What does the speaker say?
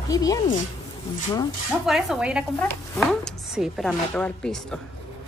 Aquí viene. No, por eso voy a ir a comprar. Sí, espérame, todo el pisto.